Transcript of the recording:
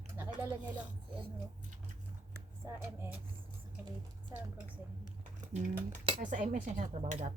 Nakilala niya lang si ano, sa MS, sa Kuwait, sa grocery. Ay, sa MS niya siya trabaho dati.